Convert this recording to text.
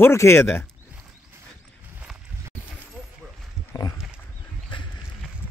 그렇게 해야 돼.